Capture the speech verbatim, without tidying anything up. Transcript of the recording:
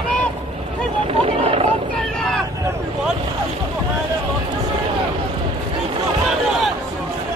Everyone, keep your hands up. Keep your hands up.